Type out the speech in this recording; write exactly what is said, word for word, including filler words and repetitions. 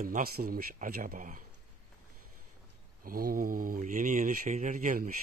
Nasılmış acaba? Oo, yeni yeni şeyler gelmiş.